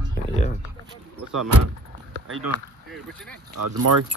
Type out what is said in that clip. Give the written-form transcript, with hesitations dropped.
Yeah. What's up, man? How you doing? Hey, what's your name? Jamari.